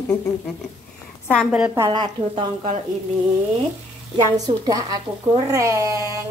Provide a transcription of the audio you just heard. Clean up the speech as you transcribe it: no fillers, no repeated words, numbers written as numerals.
Sambal balado tongkol ini yang sudah aku goreng.